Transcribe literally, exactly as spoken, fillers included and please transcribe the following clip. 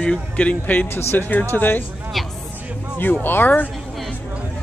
Are you getting paid to sit here today? Yes. You are? Mm-hmm.